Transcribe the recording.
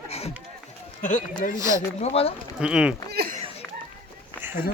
હમ.